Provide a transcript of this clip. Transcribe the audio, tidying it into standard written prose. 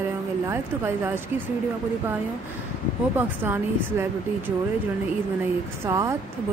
रहे होंगे लाइव। तो गाइस आज की इस वीडियो में आपको दिखा रही हूँ वो पाकिस्तानी सेलिब्रिटी जोड़े जिन्होंने ईद मनाई एक साथ।